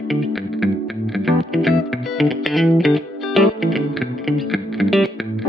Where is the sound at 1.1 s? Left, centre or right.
Centre.